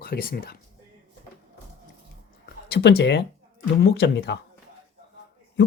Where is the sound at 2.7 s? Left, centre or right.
Left.